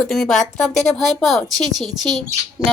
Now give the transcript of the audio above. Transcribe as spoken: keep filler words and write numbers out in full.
তুমি বাথটাব দেখে ভয় পাও? ছি ছি ছি।